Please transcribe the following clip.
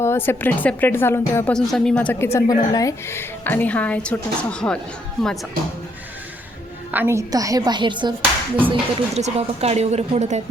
Separate separate झालो तेव्हापासूनचा मी माझा kitchen बनवला आहे. आणि हा आहे छोटासा हॉल माझा. आणि इथं आहे बाहेरचं, जसं इथं रुद्राचे बाबा काडी वगैरे फोडत आहेत.